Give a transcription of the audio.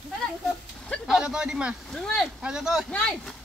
Tha cho tôi đi mà. Đứng lên. Tha cho tôi. Ngay.